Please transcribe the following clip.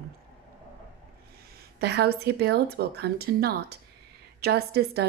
The house he builds will come to naught. Justice does.